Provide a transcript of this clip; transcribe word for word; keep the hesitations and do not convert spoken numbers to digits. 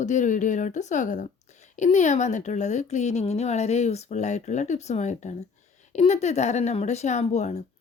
പുതിയൊരു വീഡിയോയിലോട്ട് സ്വാഗതം. ഇന്ന് ഞാൻ വന്നിട്ടുള്ളത് ക്ലീനിങ്ങിന് വളരെ യൂസ്ഫുള്ളായിട്ടുള്ള ടിപ്സുമായിട്ടാണ്. ഇന്നത്തെ താരം നമ്മുടെ ഷാമ്പു ആണ്.